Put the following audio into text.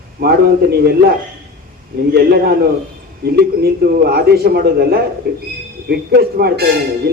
ಮಾಡುವಂತೆ ನೀವೆಲ್ಲ, ನಿಮಗೆಲ್ಲ ನಾನು ಇಲ್ಲಿ ನಿಂತು ಆದೇಶ ಮಾಡೋದಲ್ಲ, ರಿಕ್ವೆಸ್ಟ್ ಮಾಡ್ತಾ ಇದ್ದೇನೆ.